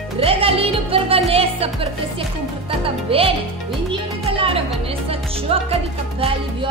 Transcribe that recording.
Regalino per Vanessa perché si è comportata bene, quindi io regalare a Vanessa ciocca di capelli.